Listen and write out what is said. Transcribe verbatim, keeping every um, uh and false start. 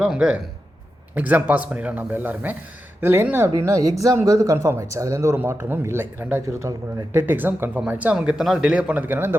அவங்க exam pass பண்ணிடலாம் நம்ம எல்லாருமே. இதில் என்ன அப்படின்னா, எக்ஸாம்ங்கிறது கன்ஃபார்ம் ஆயிடுச்சு. அதுலேருந்து ஒரு மாற்றமும் இல்லை. ரெண்டாயிரத்தி இருபத்தி நாலு TET exam confirm ஆயிடுச்சு. அவங்க இத்தனை நாள் டிலே பண்ணதுக்கு என்னன்னா, இந்த.